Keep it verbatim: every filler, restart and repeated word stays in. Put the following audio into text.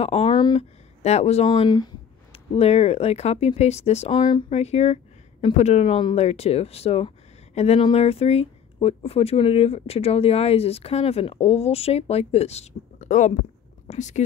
Arm that was on layer, like copy and paste this arm right here and put it on layer two. So, and then on layer three, what, what you wanna do to draw the eyes is kind of an oval shape like this. Um, excuse